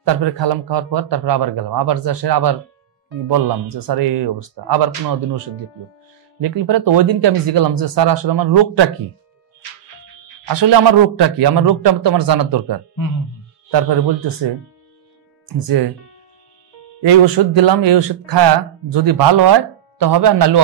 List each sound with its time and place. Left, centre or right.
0.0 s a man's voice: right
10.5 s speech: right
15.4 s speech: right
17.0 s speech: right